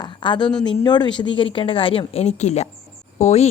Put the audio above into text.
അതൊന്നും നിന്നോട് വിശദീകരിക്കേണ്ട കാര്യം എനിക്കില്ല. പോയി.